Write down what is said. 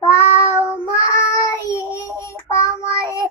Pau mai, pau mai.